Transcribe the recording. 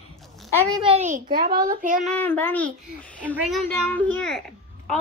Everybody, grab all the Panda and Bunny and bring them down here.